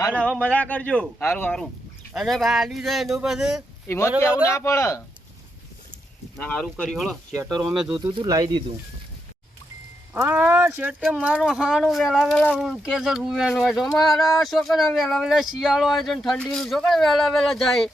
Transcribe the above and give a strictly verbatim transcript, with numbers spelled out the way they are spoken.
અને હવે મજા કરજો. સારું સારું. અને આલી જાય એનું પછી. એમાં કેવું ના પડે. ના, સારું કર્યું. હળો, શેટર અમે જોતું હતું, લાવી દીધું. હા, શેઠે મારો હાણું વેલા વેલા કે છે રૂવેન હોય છે. મારા છોકરા વેલા વેલા શિયાળો આવે છે ને ઠંડીનું છોકરા વેલા વેલા જાય.